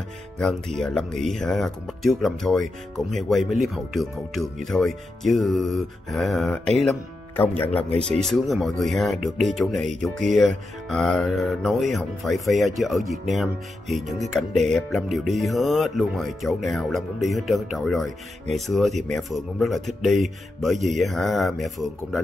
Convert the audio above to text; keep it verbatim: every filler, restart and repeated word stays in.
Ngân thì Lâm nghĩ hả cũng bắt chước Lâm thôi, cũng hay quay mấy clip hậu trường hậu trường vậy thôi chứ hả ấy lắm. Công nhận làm nghệ sĩ sướng á mọi người ha, được đi chỗ này chỗ kia. À, nói không phải phe chứ ở Việt Nam thì những cái cảnh đẹp Lâm đều đi hết luôn rồi, chỗ nào Lâm cũng đi hết trơn trọi rồi. Ngày xưa thì mẹ Phượng cũng rất là thích đi, bởi vì hả mẹ Phượng cũng đã.